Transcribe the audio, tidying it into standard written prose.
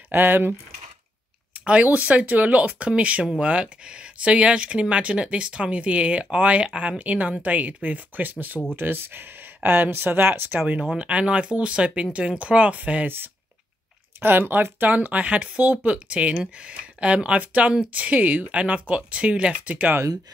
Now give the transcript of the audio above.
I also do a lot of commission work. So yeah, as you can imagine, at this time of the year, I am inundated with Christmas orders. So that's going on. And I've also been doing craft fairs. I had 4 booked in. I've done 2 and I've got 2 left to go.